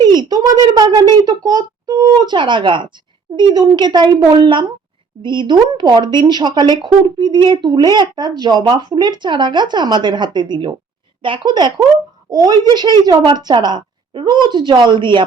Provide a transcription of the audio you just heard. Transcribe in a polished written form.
তোমাদের বাগানেই তো কত চারা গাছ। দিদুনকে তাই বললাম। দিদুন পরদিন সকালে খুরপি দিয়ে তুলে একটা জবা ফুলের চারা গাছ আমাদের হাতে দিল। দেখো দেখো, ওই যে সেই জবার চারা, রোজ জল দিয়া।